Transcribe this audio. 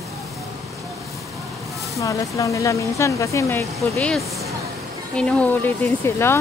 Malas lang nila minsan kasi may pulis. Hinuhuli din sila.